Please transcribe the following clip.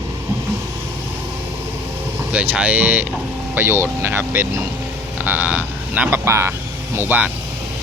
เพื่อใช้ประโยชน์นะครับเป็น น้ำประปาหมู่บ้าน